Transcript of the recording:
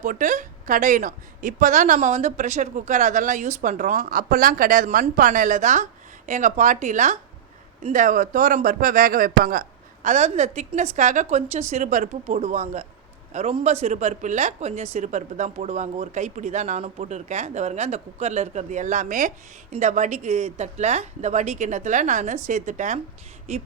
போட்டு கடையணும். இப்போ தான் நம்ம வந்து ப்ரெஷர் குக்கர் அதெல்லாம் யூஸ் பண்ணுறோம். அப்போல்லாம் கிடையாது. மண் பானையில் தான் எங்கள் பாட்டிலாம் இந்த துவரம்பருப்பை வேக வைப்பாங்க. அதாவது இந்த திக்னஸ்க்காக கொஞ்சம் சிறுபருப்பு போடுவாங்க. ரொம்ப சிறுபருப்பு இல்லை, கொஞ்சம் சிறுபருப்பு தான் போடுவாங்க. ஒரு கைப்பிடி தான் நானும் போட்டிருக்கேன். இந்த பாருங்க, அந்த குக்கரில் இருக்கிறது எல்லாமே இந்த வடி தட்டில், இந்த வடி கிண்ணத்தில் நான் சேர்த்துட்டேன்.